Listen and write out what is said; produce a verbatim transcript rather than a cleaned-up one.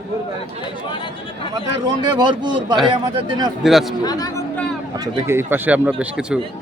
আমাদের রঙে ভরপুর বাড়ি আমাদের দিনাজপুর। দিনাজপুর। আচ্ছা, দেখি এই পাশে আমরা বেশ কিছু।